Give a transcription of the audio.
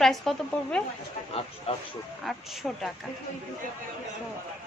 Price কত পড়বে? 800। 800 টাকা। তো।